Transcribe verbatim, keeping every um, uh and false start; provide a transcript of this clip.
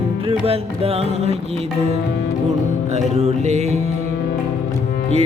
இன்று வந்தாய் இது உன் அருளே.